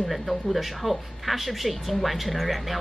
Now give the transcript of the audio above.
冷冻库的时候，它是不是已经完成了染料？